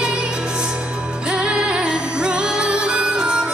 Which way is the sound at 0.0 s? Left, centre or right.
Centre.